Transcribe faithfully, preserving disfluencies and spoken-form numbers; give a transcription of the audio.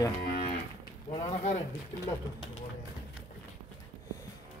Bolani qarang, bitillab turibdi bola.